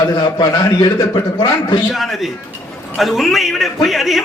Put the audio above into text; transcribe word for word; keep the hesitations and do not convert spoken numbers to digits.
பாதுகாப்பானாக. எழுதப்பட்ட குர்ஆன் பொய்யானது, அது உண்மையை விட பொய் அதிகம்.